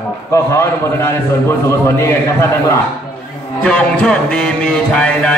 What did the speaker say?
ก็ขออนุโมทนาในส่วนบุญส่วนกุศลนี้แก่ท่านทั้งหลาย จงโชคดีมีชัยใน